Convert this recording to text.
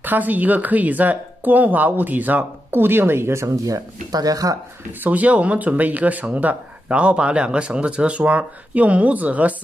它是一个可以在光滑物体上固定的一个绳结。大家看，首先我们准备一个绳子，然后把两个绳子折双，用拇指和食。